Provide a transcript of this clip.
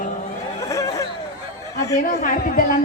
ಅದೇನೋ ಹಾಡ್ತಿದ್ದಲ್ಲ.